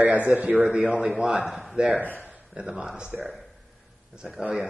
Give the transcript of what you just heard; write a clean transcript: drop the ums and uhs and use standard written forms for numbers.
As if you were the only one there in the monastery. It's like, oh yeah,